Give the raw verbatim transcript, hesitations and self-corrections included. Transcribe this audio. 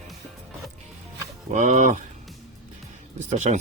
Wow. Wystarczająco.